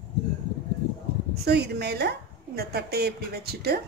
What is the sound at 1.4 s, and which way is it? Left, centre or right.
A woman's voice, right.